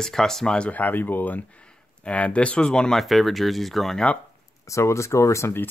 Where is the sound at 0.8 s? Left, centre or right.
Left.